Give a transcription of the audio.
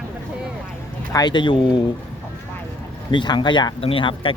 ใครจะอยู่ มีถังขยะตรงนี้ครับใก